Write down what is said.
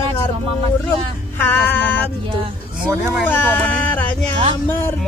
Burung hantu suaranya merdu.